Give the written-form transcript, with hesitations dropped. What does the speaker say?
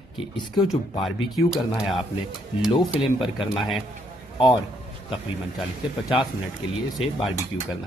कि इसको जो बारबेक्यू करना है आपने लो फ्लेम पर करना है और तकरीबन 40 से 50 मिनट के लिए इसे बारबेक्यू करना है।